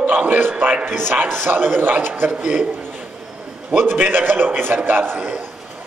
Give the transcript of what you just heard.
Congress party 60 साल अगर राज करके खुद बेदखल होगी सरकार से।